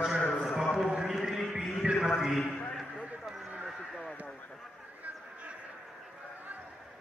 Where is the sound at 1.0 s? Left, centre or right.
Centre.